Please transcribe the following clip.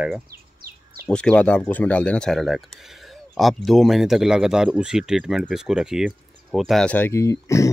उसके बाद आपको उसमें डाल देना सेरेलैक। आप 2 महीने तक लगातार उसी ट्रीटमेंट पे इसको रखिए। होता ऐसा है कि।